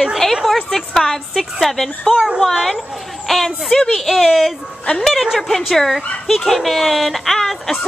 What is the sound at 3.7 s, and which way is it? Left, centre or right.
Speech, centre.